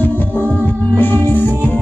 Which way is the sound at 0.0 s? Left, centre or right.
Left.